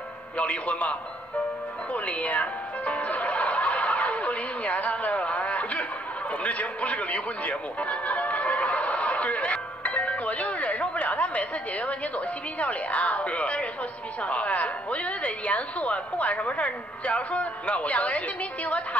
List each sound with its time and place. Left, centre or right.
0.4 s speech: left
2.0 s music: left
6.4 s speech: left